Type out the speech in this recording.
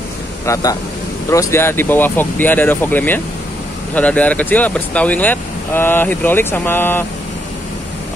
Rata. Terus dia di bawah fog, dia ada fog lampnya. Terus ada DR kecil berserta winglet, hidrolik sama.